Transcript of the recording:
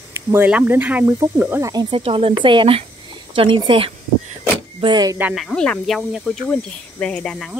15 đến 20 phút nữa là em sẽ cho lên xe nè, cho lên xe về Đà Nẵng làm dâu nha cô chú anh chị, về Đà Nẵng.